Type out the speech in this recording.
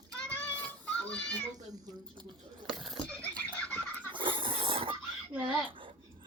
왜?